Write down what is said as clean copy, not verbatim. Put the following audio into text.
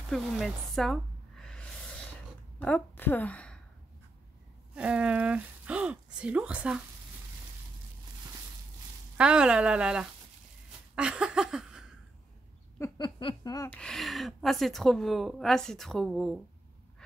Je peux vous mettre ça. Hop. Oh, c'est lourd ça. Ah oh là là là là. Ah, c'est trop beau. Ah, c'est trop beau.